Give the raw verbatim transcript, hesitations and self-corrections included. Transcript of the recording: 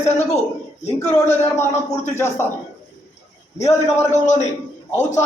చేసేందుకు లింక్ రోడ్ల నిర్మాణం పూర్తి చేస్తాము. నియోజకవర్గంలోని ఔత్సాహిక.